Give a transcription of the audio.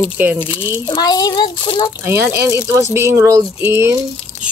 Candy. Maibag ko na. Ayan, and it was being rolled in.